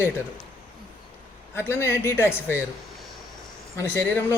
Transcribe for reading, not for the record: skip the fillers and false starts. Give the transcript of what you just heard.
అట్లనే డీటాక్సిఫైయర్. మన శరీరంలో.